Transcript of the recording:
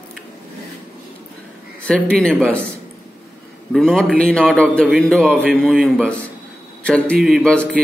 Safety in a bus. Do not lean out of the window of a moving bus. चलती हुई बस के।